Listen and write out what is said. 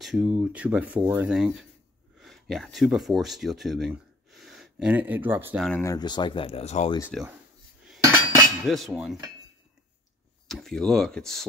2x4, I think. Yeah, 2x4 steel tubing. And it drops down in there just like that does. All these do. This one, if you look, it's